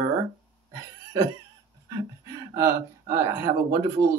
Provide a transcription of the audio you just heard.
I have a wonderful